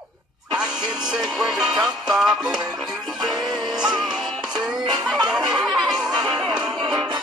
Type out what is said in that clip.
I can't say where we come from, but when you say.